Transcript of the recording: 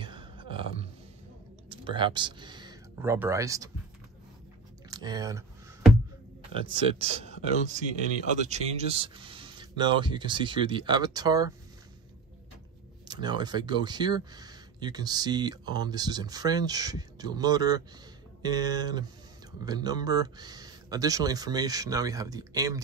perhaps rubberized. And that's it. I don't see any other changes. Now you can see here the avatar. Now if I go here, you can see on this is in French, dual motor, and the number. Additional information. Now we have the